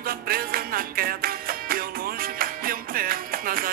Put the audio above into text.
A presa na queda, peão longe, peão perto, nas.